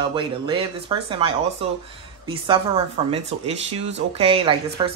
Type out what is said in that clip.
Way to live. This person might also be suffering from mental issues, okay? Like this person